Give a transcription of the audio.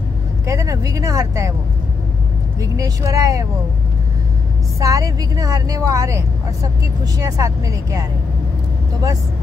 कहते हैं ना, विघ्न हरता है वो, विघ्नेश्वरा है वो, सारे विघ्न हरने वो आ रहे हैं और सबकी खुशियां साथ में लेके आ रहे हैं। तो बस।